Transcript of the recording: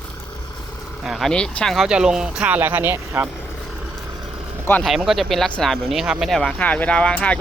คราวนี้ช่างเขาจะลงคาดแล้วคราวนี้ครับ ก้อนไถมันก็จะเป็นลักษณะแบบนี้ครับไม่ได้วางคาดเวลาวางคาด